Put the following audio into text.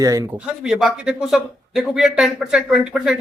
दिया है इनको। हाँ जी भैया, बाकी देखो सब, देखो भैया 10% 20%